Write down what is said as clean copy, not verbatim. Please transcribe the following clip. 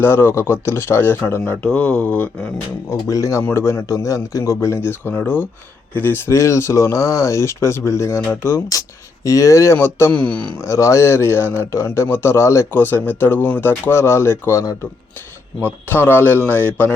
ఒక కొత్త ఇల్లు స్టార్ట్ చేసినాడు అన్నట్టు. ఒక బిల్డింగ్ అమ్ముడుపోయినట్టుంది, అందుకే ఇంకో బిల్డింగ్ తీసుకున్నాడు. ఇది శ్రీ హిల్స్ లోన east face building అన్నట్టు. ఈ ఏరియా మొత్తం రాయి ఏరియా అన్నట్టు. అంటే మొత్తం రాళ్ళు ఎక్కువ వస్తాయి, మెత్తడి భూమి తక్కువ, రాళ్ళు ఎక్కువ అన్నట్టు. మొత్తం రాళ్ళు వెళ్ళినాయి.